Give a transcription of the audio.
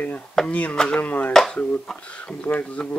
Не нажимается. Вот.